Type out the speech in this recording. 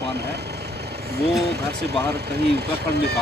है वो घर से बाहर कहीं उत्तराखंड में।